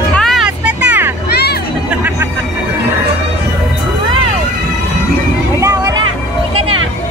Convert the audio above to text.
Ah, aspetta! Wala, wala. Ika na.